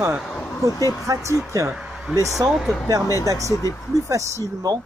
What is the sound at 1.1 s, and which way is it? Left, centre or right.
Speech, right.